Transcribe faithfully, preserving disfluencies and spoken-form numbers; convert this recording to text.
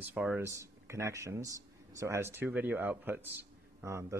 As far as connections, so it has two video outputs. Um, those